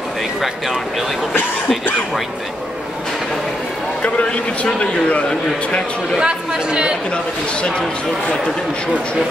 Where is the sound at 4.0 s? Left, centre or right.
Left.